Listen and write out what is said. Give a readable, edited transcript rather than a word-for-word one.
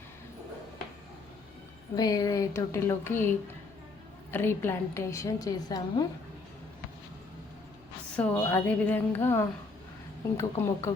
వేరే తొట్టిలోకి రీప్లాంటేషన్ చేసాము. సో అదేవిధంగా ఇంకొక మొక్క.